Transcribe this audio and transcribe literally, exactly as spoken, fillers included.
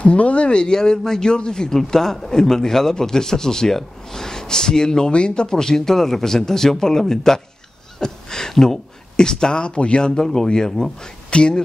No debería haber mayor dificultad en manejar la protesta social si el noventa por ciento de la representación parlamentaria no está apoyando al gobierno, tiene